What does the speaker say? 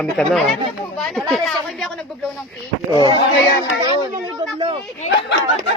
Ka na. Alam niyo po ba, nung bata ako, hindi ako nagbablow ng cake. Oh. Kaya ngayon.